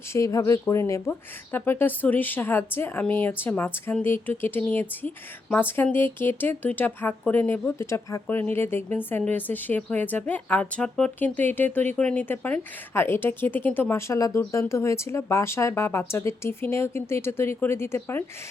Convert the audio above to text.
সেইভাবে করে নেব। তারপর একটা ছুরির সাহায্যে আমি হচ্ছে মাঝখান দিয়ে একটু কেটে নিয়েছি। মাঝখান দিয়ে কেটে দুইটা ভাগ করে নেব। দুইটা ভাগ করে নিলে দেখবেন স্যান্ডউইচের শেপ হয়ে যাবে। আর ঝটপট কিন্তু এটাই তৈরি করে নিতে পারেন। আর এটা খেতে কিন্তু মাশাআল্লাহ দুর্দান্ত হয়েছিল। বাসায় বা বাচ্চাদের টিফিনেও কিন্তু এটা তৈরি করে দিতে পারেন।